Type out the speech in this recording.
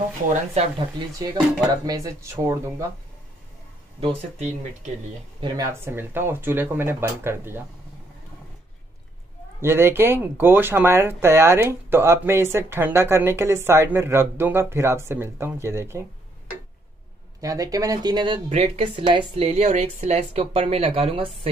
फ़ौरन से आप ढक लीजिएगा और अब मैं इसे छोड़ दूंगा 2 से 3 मिनट के लिए, फिर मैं आपसे मिलता हूँ। और चूल्हे को मैंने बंद कर दिया। ये देखें गोश्त हमारा तैयार है। तो अब मैं इसे ठंडा करने के लिए साइड में रख दूंगा, फिर आपसे मिलता हूँ। ये देखें, यहाँ देखिए मैंने 3 अदद ब्रेड के स्लाइस ले लिया और एक स्लाइस के ऊपर मैं लगा लूँगा।